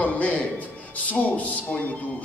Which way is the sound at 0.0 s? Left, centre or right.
Left.